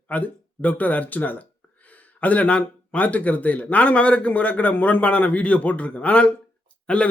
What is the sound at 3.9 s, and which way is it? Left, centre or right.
A man's voice, left.